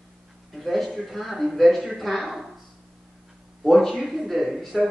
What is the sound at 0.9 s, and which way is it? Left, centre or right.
Speech, centre.